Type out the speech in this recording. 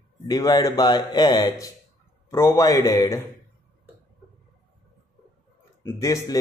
Divide by h, provided this.